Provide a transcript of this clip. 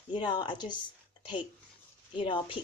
I just take, pick.